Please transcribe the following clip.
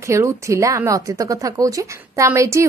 ଖେଳୁଥିଲା, ଆମେ ଅତୀତ କଥା କହୁଛେ, ତ ଆମେ ଏଇଠି।